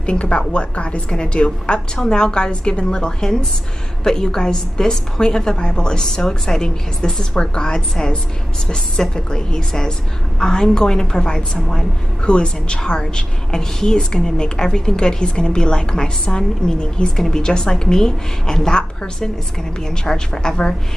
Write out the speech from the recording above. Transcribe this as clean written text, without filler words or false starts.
Think about what God is going to do. Up till now, God has given little hints, but you guys, this point of the Bible is so exciting because this is where God says specifically, he says, I'm going to provide someone who is in charge, and he is going to make everything good. He's going to be like my son, meaning he's going to be just like me, and that person is going to be in charge forever.